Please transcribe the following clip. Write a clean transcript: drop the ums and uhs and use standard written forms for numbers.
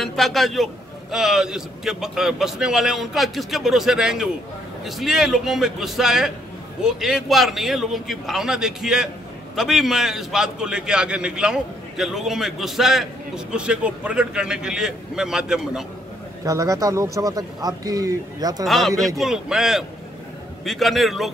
जनता का जो इसके बसने वाले हैं उनका किसके भरोसे रहेंगे वो? इसलिए लोगों में गुस्सा है, वो एक बार नहीं है, लोगों की भावना देखी है, तभी मैं इस बात को लेके आगे निकला हूं कि लोगों में गुस्सा है, उस गुस्से को प्रकट करने के लिए मैं माध्यम बनाऊं। क्या लगातार लोकसभा तक आपकी यात्रा जारी रहेगी? हाँ बिल्कुल, मैं बीकानेर लोक।